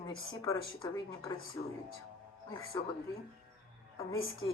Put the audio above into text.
Не всі паращитовидні працюють. Їх всього дві. Низький.